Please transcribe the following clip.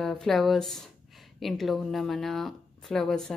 Flowers, ఇంట్లో ఉన్న మన ఫ్లవర్స్.